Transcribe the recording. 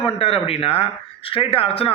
பண்ணிட்டார் அப்படின்னா ஸ்ட்ரைட்டாக அர்ச்சனா.